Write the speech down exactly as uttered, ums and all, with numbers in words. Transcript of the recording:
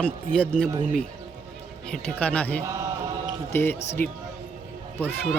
यज्ञभूमी हे ठिकाण आहे. इथे श्री परशुराम.